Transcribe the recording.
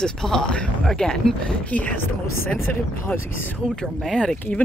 His paw, again, he has the most sensitive paws. He's so dramatic, even.